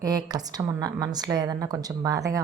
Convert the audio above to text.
ఏ కష్టం ఉన్నా, మనసులో ఏదన్నా కొంచెం బాధగా.